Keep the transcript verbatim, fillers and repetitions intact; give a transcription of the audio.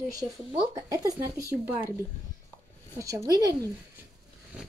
Следующая футболка — это с надписью Барби. Вот сейчас вывернем.